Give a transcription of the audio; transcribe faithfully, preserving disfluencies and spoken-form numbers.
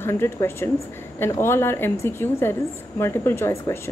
hundred questions and all are M C Qs, that is multiple choice questions.